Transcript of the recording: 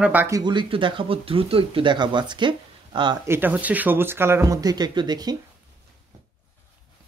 আমরা বাকিগুলো একটু দেখাবো, দ্রুত একটু দেখাবো আজকে। এটা হচ্ছে সবুজ কালারের মধ্যে, এটা একটু দেখি।